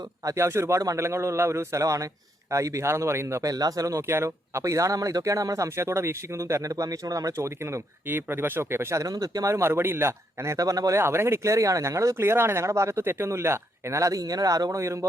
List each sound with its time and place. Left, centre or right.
0.3 s speech: right
3.5 s speech: right
7.3 s speech: right
11.0 s speech: right